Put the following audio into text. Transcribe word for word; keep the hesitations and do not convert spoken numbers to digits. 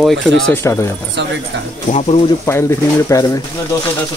वो एक सौ बीस से स्टार्ट हो जाता है। सब रेट का है। वहाँ पर वो जो पायल दिख रही है मेरे पैर में, उसमें दो सौ दस।